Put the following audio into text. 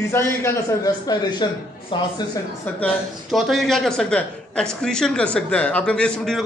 तीसरा ये क्या कर सकता है? रेस्पिरेशन, सांस ले सकता है। चौथा ये क्या कर सकता है? एक्सक्रीशन कर सकता है, अपने वेस्ट मटेरियल।